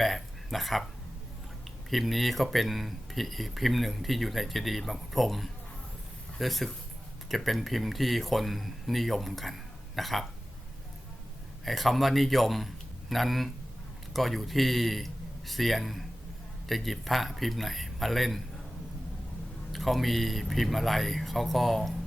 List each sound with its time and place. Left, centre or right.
0.0 s a sound: centre
1.9 s speech: centre
11.6 s a man's voice: centre
19.7 s speech: centre